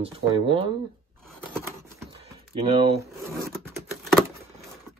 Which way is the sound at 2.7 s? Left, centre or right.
Right.